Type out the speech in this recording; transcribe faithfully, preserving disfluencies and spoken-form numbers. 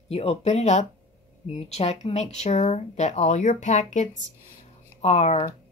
You open it up, you check and make sure that all your packets are